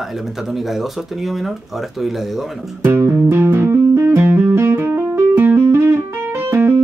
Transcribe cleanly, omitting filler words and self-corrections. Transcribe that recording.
En la pentatónica de Do sostenido menor, ahora estoy en la de Do menor.